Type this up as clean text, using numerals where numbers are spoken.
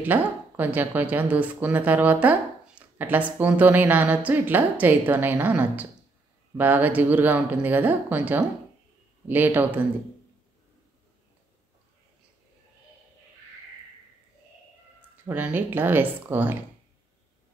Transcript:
ఇట్లా కొంచెం కొంచెం దూసుకున్న తర్వాత అట్లా స్పూన్తోనైనా అనొచ్చు, ఇట్లా చేయితోనైనా అనొచ్చు. బాగా జిగురుగా ఉంటుంది కదా, కొంచెం లేట్ అవుతుంది. చూడండి, ఇట్లా వేసుకోవాలి.